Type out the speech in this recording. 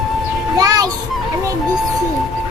Guys, আমি দিচ্ছি।